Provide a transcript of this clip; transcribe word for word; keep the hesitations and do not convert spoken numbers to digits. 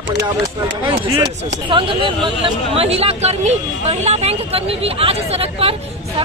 Punjab national bank officer association. संघ में मतलब महिला कर्मी, महिला बैंक कर्मी भी आज सड़क पर।